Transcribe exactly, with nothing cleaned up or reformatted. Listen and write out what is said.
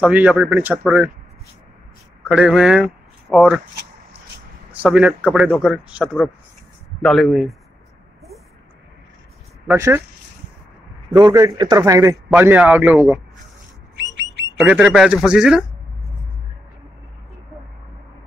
सभी अपनी अपनी छत पर खड़े हुए हैं और सभी ने कपड़े धोकर छत पर डाले हुए हैं। लक्ष्य, डोर को एक तरफ फेंक दे, बाद में आग लगाऊंगा। अगर तेरे पैर च फंसी सी ना।